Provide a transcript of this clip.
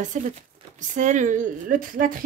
C'est la